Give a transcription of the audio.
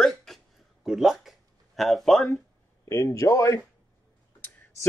Break. Good luck. Have fun. Enjoy.